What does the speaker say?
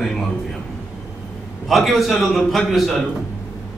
മാറുകയാണ്. ഭാഗ്യവശാലോ നിർഭാഗ്യവശാലോ.